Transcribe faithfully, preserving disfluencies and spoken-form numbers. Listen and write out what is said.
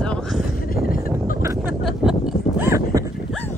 So.